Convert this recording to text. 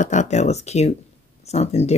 I thought that was cute. Something different.